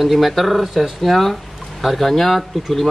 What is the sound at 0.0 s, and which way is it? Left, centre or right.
Speech, centre.